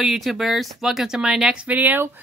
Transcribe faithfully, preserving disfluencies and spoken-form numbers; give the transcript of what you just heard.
YouTubers, welcome to my next video.